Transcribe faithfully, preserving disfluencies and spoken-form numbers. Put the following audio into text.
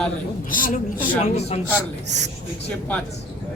आले, स्वीकारले एकशे पाच.